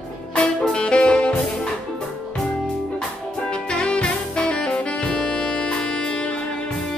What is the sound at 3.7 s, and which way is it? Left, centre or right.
Saxophone, centre.